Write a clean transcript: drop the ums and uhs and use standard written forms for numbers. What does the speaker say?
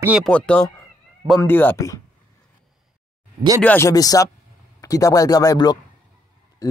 Pi enpòtan, ban m derape. Gen 2 ajan BSAP ki ta pral travay blòk.